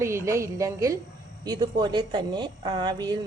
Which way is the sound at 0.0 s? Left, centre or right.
Centre.